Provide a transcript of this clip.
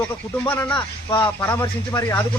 ఒక కుటుంబానన్నా పరామర్శించి మరి ఆదుకు.